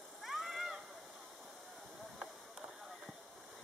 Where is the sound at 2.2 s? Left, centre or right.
Centre.